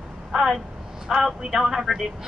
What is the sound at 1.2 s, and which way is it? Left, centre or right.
Speech, centre.